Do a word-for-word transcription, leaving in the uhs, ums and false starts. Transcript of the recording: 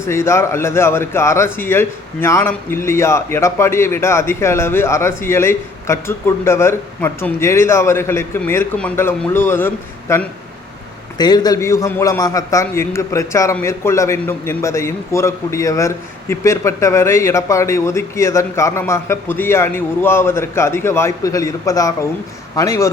செய்தார் அல்லது அவருக்கு அரசியல் ஞானம் இல்லையா? எடப்பாடியை விட அதிக அளவு அரசியலை கற்றுக்கொண்டவர் மற்றும் ஜெயலலிதா அவர்களுக்கு மேற்கு மண்டலம் முழுவதும் தன் தேர்தல் வியூகம் மூலமாகத்தான் எங்கு பிரச்சாரம் மேற்கொள்ள வேண்டும் என்பதையும் கூறக்கூடியவர். இப்பேற்பட்டவரை எடப்பாடி ஒதுக்கியதன் காரணமாக புதிய அணி உருவாவதற்கு அதிக வாய்ப்புகள் இருப்பதாகவும் அனைவரும்.